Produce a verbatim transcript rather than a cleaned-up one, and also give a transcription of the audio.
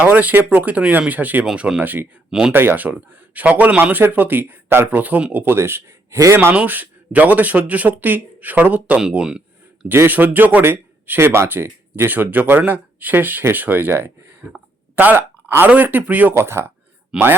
তাহলে সে প্রকৃত নিরামিষাশী এবং সন্ন্যাসী। মনটাই আসল। সকল মানুষের প্রতি তার প্রথম উপদেশ, হে মানুষ, জগতে সহ্য শক্তি সর্বোত্তম গুণ। যে সহ্য করে সে বাঁচে, যে সহ্য করে না সে শেষ হয়ে যায়। তার আরও একটি প্রিয় কথা, মায়া।